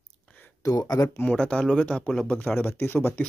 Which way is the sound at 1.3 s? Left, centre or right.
Centre.